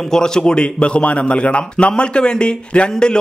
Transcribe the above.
കുറച്ചുകൂടി ബഹുമാനം നൽകണം. നമ്മൾക്ക് വേണ്ടി രണ്ട്